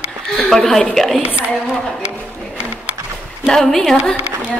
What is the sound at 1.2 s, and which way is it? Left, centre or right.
Speech, right.